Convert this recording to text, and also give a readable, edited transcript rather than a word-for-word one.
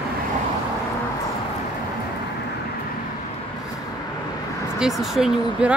Здесь еще не убирали.